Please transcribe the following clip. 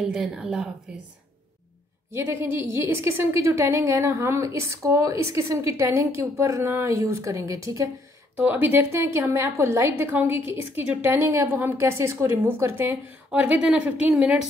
Then अल्लाह हाफिज़। ये देखें जी, ये इस किस्म की जो टैनिंग है ना, हम इसको इस किस्म की टैनिंग के ऊपर ना यूज़ करेंगे, ठीक है। तो अभी देखते हैं कि मैं आपको लाइव दिखाऊंगी कि इसकी जो टैनिंग है वो हम कैसे इसको रिमूव करते हैं और with in 15 minutes.